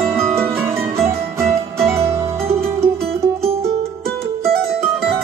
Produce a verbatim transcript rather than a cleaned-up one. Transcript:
(no speech)